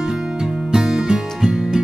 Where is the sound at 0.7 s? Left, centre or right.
Centre.